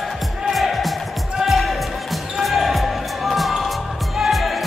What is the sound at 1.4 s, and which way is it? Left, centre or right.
Basketball bounce, centre.